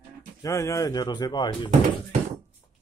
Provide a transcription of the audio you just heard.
Nie, nie, nie rozjebałeś nic.